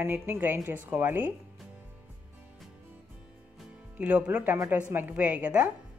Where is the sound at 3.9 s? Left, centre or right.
Right.